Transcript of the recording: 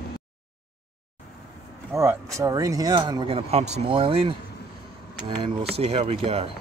Alright, so we're in here and we're going to pump some oil in and we'll see how we go.